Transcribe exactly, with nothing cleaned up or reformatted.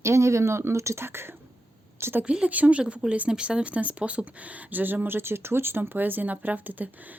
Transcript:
Ja nie wiem, no, no czy tak, czy tak wiele książek w ogóle jest napisane w ten sposób, że, że możecie czuć tą poezję naprawdę, te